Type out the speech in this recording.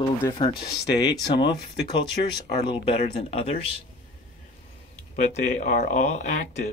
Little different state. Some of the cultures are a little better than others, but they are all active.